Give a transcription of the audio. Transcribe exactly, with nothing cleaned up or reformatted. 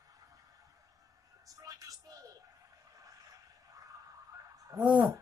Striker's ball. Oh.